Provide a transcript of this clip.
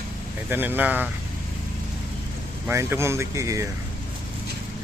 అయితే నిన్న మా ఇంటి ముందుకి.